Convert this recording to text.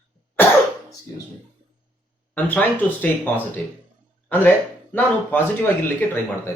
Excuse me. I'm trying to stay positive ಅಂದ್ರೆ ನಾನು positive ಆಗಿರ್ಲಿಕ್ಕೆ try ಮಾಡ್ತಾ.